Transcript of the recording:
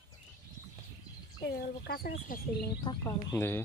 এই অল্প কাঁচা কাঁচা ছিল, পাকা। দেখি।